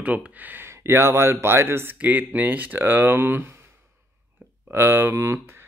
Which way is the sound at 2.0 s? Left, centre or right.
Right.